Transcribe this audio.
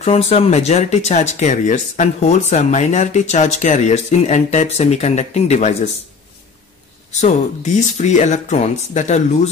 Electrons are majority charge carriers and holes are minority charge carriers in n-type semiconducting devices. So these free electrons that are loose